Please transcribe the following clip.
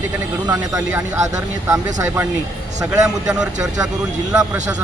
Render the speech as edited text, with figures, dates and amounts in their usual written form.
ठिकाणी घडून आणण्यात आली आणि आदरणीय तांबे साहेबांनी सगळ्या मुद्द्यांवर चर्चा करून जिल्हा प्रशासन.